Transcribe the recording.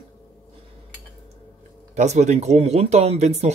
Dass wir den Chrom runter haben, wenn es noch